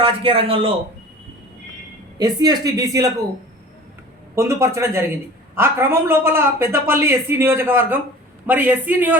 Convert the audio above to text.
రాజకీయ రంగంలో SC ST బీసీలకు పొందుపరచడం జరిగింది. ఆ క్రమం లోపల పెద్దపల్లి ఎస్సీ నియోజకవర్గం, మరి ఎస్సీ.